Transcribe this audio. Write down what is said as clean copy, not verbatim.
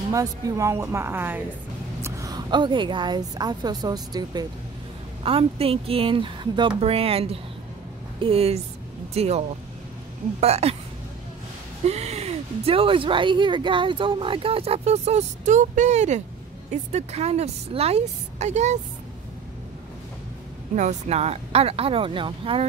Must be wrong with my eyes. Okay, guys, I feel so stupid. I'm thinking the brand is Dill, but Dill is right here, guys. Oh my gosh, I feel so stupid. It's the kind of slice, I guess. No, it's not. I don't know. I don't